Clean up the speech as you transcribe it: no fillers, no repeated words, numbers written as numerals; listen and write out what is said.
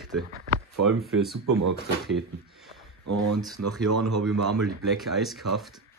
Vor allem für Supermarktraketen. Und nach Jahren habe ich mir einmal die Black Ice gekauft.